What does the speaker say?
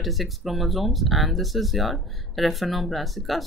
36 chromosomes, and this is your Raphanobrassica.